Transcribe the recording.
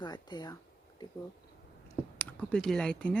것 같아요. 그리고 퍼플 딜라이트는.